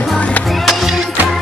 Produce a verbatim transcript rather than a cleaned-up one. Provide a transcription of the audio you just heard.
Wanna stay inside.